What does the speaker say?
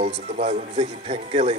At the moment, Vicky Pengilly